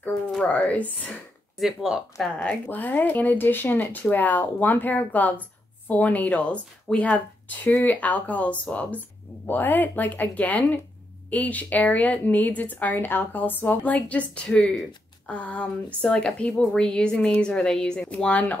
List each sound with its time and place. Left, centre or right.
0.4 s speech: centre
1.6 s speech: centre
2.3 s speech: centre
2.8 s speech: left